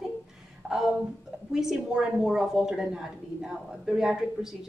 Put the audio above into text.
We see more and more of altered anatomy now. Bariatric procedures.